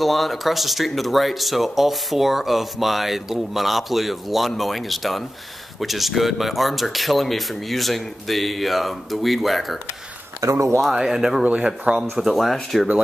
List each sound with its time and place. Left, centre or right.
0.0 s speech: centre
10.4 s speech: right
10.9 s speech: centre
11.4 s speech: right
12.0 s speech: centre